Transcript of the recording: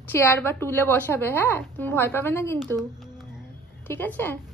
Chair বা টুলে বসাবে, হ্যাঁ? তুমি ভয় পাবে না কিন্তু, ঠিক আছে?